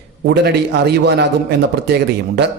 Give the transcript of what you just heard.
ഉടനടി അറിയുവാനാകും എന്ന പ്രത്യേകതയുമുണ്ട്.